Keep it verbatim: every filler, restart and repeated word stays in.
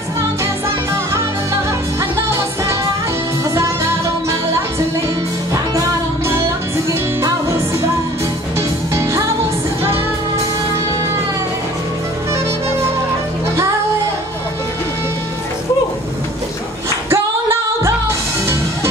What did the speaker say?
As long as I know how to love, I know I'll stand right. 'Cause I got all my life to live, I got all my love to give. I will survive. I will survive. I will. Go now, go.